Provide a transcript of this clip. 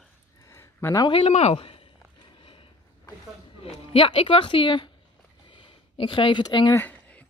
Maar nou helemaal. Ja, ik wacht hier. Ik ga even het enge